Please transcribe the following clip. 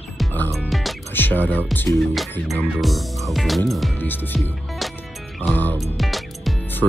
A shout out to a number of women, at least a few.